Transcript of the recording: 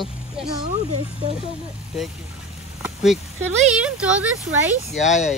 Yes. No, there's still so much. Take it. Quick. Should we even throw this rice? Yeah.